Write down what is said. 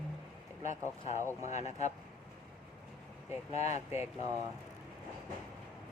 แตกรากขาวๆออกมานะครับ แตกรากแตกหน่อ